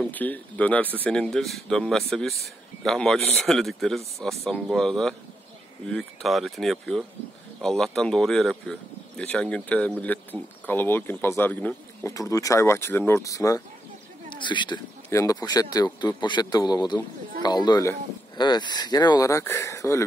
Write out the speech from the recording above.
Ki dönerse senindir, dönmezse biz lahmacun söyledik deriz. Aslan bu arada büyük taharetini yapıyor. Allah'tan doğru yer yapıyor. Geçen gün te milletin kalabalık gün, pazar günü oturduğu çay bahçelerinin ortasına sıçtı. Yanında poşet de yoktu. Poşet de bulamadım. Kaldı öyle. Evet, genel olarak böyle.